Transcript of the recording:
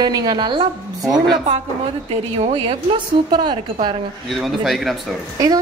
நீங்க நல்லா ஜூம்ல பார்க்கும்போது தெரியும் எவ்வளவு சூப்பரா இருக்கு பாருங்க. இது வந்து 5 கிராம்ஸ் தான் வரும். இது.